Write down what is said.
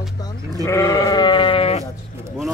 Shuni to'kilaveradi.